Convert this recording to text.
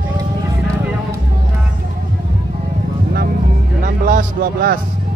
16-12.